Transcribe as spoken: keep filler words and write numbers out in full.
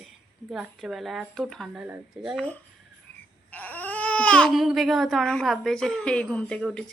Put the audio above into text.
রাত্রেবেলা এত ঠান্ডা লাগছে। যাই হোক, চোখ মুখ দেখে হয়তো অনেক ভাববে যে এই ঘুম থেকে উঠেছে।